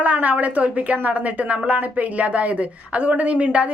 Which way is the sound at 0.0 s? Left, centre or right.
Right.